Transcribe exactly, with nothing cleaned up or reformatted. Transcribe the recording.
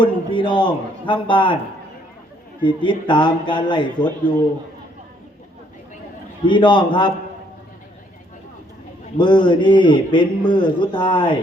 คุณพี่น้องทั้งบ้าน ที่ติดตามการไล่สดอยู่ พี่น้องครับ มือนี่เป็นมือสุดท้าย